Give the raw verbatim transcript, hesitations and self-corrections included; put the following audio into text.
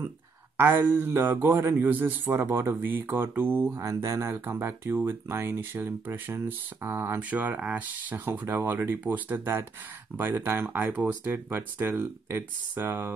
I'll uh, go ahead and use this for about a week or two, and then I'll come back to you with my initial impressions. Uh, I'm sure Ash would have already posted that by the time I post it, but still, it's uh,